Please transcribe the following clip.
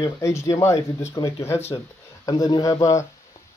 You have HDMI if you disconnect your headset, and then you have a